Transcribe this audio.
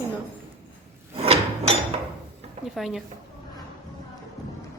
No. Nie fajnie.